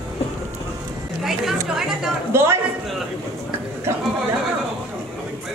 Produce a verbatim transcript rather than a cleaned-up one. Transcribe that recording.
Guys, come join us down. Boys. Come.